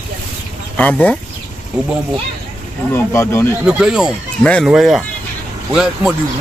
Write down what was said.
Ah bon? Au bonbon. Ils m'ont pardonné. Le crayon. Mais nous, ya. Ouais, moi,